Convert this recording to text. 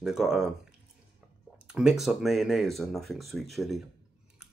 They got a mix of mayonnaise and I think sweet chili.